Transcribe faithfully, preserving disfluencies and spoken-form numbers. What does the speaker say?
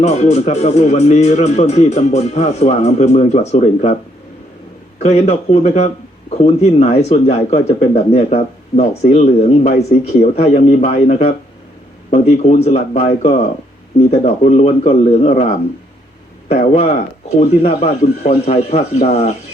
นอกลู่นะครับนอกลู่วันนี้เริ่มต้นที่ตำบลท่าสว่างอำเภอเมืองจังหวัดสุรินทร์ครับ เคยเห็นดอกคูณไหมครับ คูณที่ไหนส่วนใหญ่ก็จะเป็นแบบนี้ครับ ดอกสีเหลืองใบสีเขียวถ้ายังมีใบนะครับ บางทีคูณสลัดใบก็มีแต่ดอกล้วนๆก็เหลืองอร่าม แต่ว่าคูณที่หน้าบ้านคุณพรชัยภาสดา